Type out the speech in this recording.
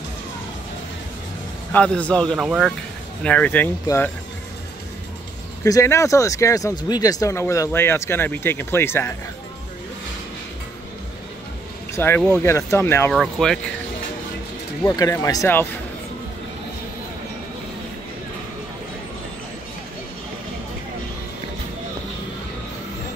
How this is all gonna work and everything, but because they announced all the scare zones, we just don't know where the layout's gonna be taking place at. So I will get a thumbnail real quick. Work on it myself.